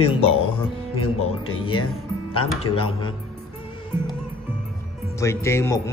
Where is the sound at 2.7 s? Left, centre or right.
Centre.